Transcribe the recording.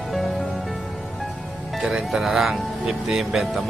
30 na lang, 50 yung benta mo.